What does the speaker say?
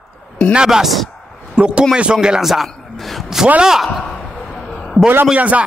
na basi. Lokumu ezongela Nzambe. Voilà bolamu ya Nzambe.